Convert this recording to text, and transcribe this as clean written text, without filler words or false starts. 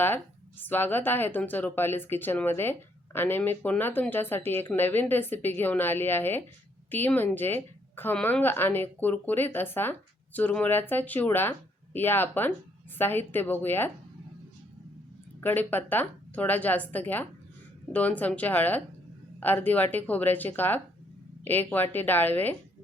स्वागत आहे तुमचं रुपालीज किचनमध्ये आणि मी पुन्हा तुमच्यासाठी एक नवीन रेसिपी घेऊन आली आहे. ती म्हणजे खमंग आणि कुरकुरीत असा चुरमुऱ्याचा चिवडा. या आपण साहित्य बघूयात. कढीपत्ता थोडा जास्त घ्या, 2 चमचे हळद, अर्धी वाटी खोबऱ्याचे काप, 1 वाटी डाळवे.